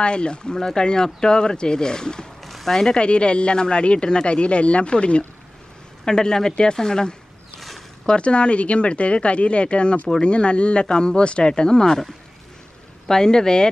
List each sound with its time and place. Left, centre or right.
0.0 s speech: left
2.4 s a sound: centre
3.0 s speech: left
6.0 s speech: left
8.2 s speech: left
13.1 s speech: left